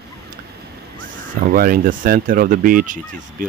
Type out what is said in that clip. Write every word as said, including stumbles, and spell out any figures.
Somewhere in the center of the beach it is built.